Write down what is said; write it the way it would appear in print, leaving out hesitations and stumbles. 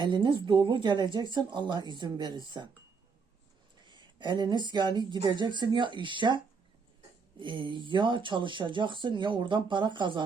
Eliniz dolu geleceksin Allah izin verirse. Eliniz yani gideceksin ya işe ya çalışacaksın ya oradan para kazanacaksın.